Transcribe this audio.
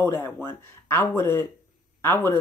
That one. I would have.